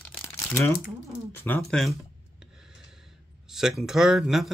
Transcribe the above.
No, it's not thin. Second card, nothing.